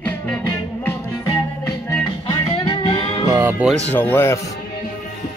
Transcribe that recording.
Oh, boy, this is a laugh.